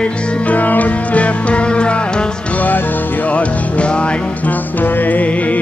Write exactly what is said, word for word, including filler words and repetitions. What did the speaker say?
Makes no difference what you're trying to say.